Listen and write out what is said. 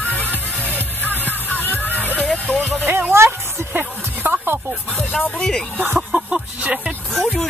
They have thorns on their It likes it. Go. Now I'm bleeding. Oh, shit. Who do